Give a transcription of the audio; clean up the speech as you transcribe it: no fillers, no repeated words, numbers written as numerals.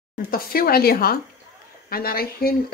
نطفيو عليها. أنا رايحين.